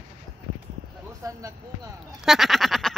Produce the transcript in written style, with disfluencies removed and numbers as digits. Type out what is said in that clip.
Kusan nagbunga.